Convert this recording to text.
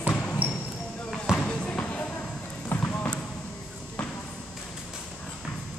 No, she just.